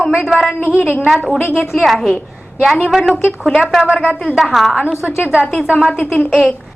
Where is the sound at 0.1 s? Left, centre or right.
Centre.